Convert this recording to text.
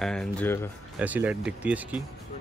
And ऐसी light दिखती है इसकी।